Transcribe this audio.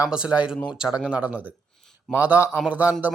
ക്യാമ്പസിലായിരുന്നു ചടങ്ങ് നടന്നത്. മാതാ അമൃതാനന്ദ.